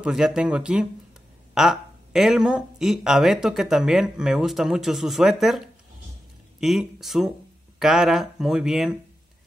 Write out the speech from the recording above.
Pues ya tengo aquí a Elmo y a Beto, que también me gusta mucho su suéter y su cara muy bien.